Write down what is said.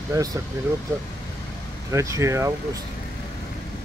10 minuta, 3. avgust.